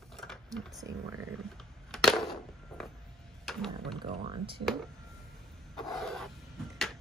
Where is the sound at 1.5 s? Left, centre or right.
Centre.